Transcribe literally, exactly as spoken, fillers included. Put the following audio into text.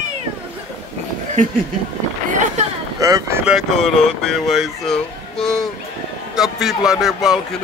I feel like going out there myself. Oh, got people on their balcony.